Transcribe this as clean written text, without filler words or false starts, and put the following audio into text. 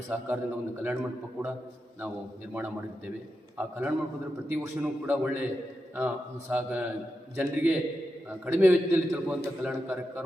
ಸಹಕಾರದಿಂದ ಒಂದು ಕಲ್ಯಾಣ ಮಂಟಪ ಕೂಡ ನಾವು ನಿರ್ಮಾಣ ಮಾಡಿರ್ತೇವೆ. ಆ ಕಲ್ಯಾಣ ಮಂಟಪದಲ್ಲಿ ಪ್ರತಿ ವರ್ಷವೂ ಕೂಡ ಒಳ್ಳೆ ಜನರಿಗೆ ಕಡಿಮೆ ವೆಚ್ಚದಲ್ಲಿ ತಲುಪುವಂಥ ಕಲ್ಯಾಣ ಕಾರ್ಯಕ್ರಮ.